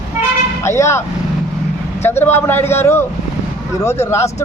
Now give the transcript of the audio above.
అయ్యా చంద్రబాబు నాయుడు గారు, ఈరోజు రాష్ట్ర